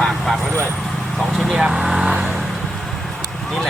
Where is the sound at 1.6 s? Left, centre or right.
Centre.